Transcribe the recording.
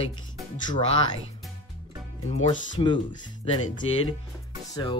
Like dry and more smooth than it did. So.